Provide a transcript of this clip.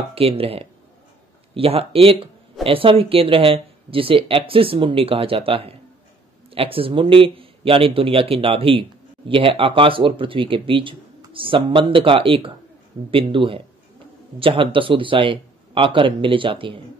केंद्र है। यहाँ एक ऐसा भी केंद्र है जिसे एक्सिस मुंडी कहा जाता है। एक्सिस मुंडी यानी दुनिया की नाभि। यह आकाश और पृथ्वी के बीच संबंध का एक बिंदु है जहां दसों दिशाएं आकर मिल जाती हैं।